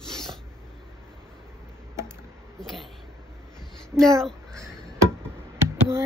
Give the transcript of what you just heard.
Okay. Now, what?